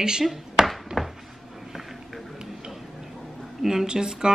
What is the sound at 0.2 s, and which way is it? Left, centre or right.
Speech, centre.